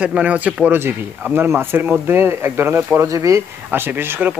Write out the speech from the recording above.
মানে হচ্ছে পরজীবী। আপনার মাছের মধ্যে এক ধরনের পরজীবী আসে, বিশেষ করে।